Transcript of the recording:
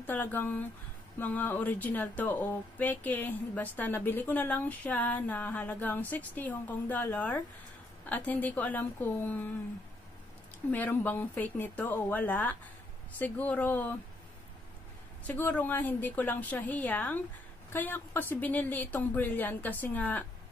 Talagang mga original to o peke. Basta nabili ko na lang siya na halagang 60 Hong Kong dollar. At hindi ko alam kung meron bang fake nito o wala. Siguro nga hindi ko lang siya hiyang. Kaya ako kasi binili itong Brilliant kasi nga